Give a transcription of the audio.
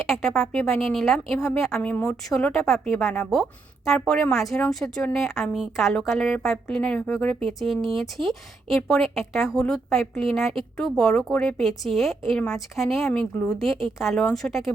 একটা পাপড়ি বানিয়ে নিলাম। এভাবে আমি মোট 16টা পাপড়ি বানাবো। তারপরে মাঝের অংশের জন্য আমি কালো কালারের পাইপ ক্লিনার এভাবে করে পেঁচিয়ে নিয়েছি। এরপরে একটা হলুদ পাইপ ক্লিনার একটু বড় করে পেঁচিয়ে এর মাঝখানে আমি গ্লু দিয়ে এই কালো অংশটাকে